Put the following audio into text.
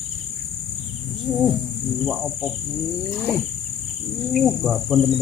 Iwak apa kuwi? Babon teman.